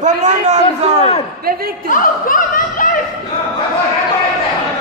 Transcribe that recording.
Beweg dich! Auf, komm, endlich!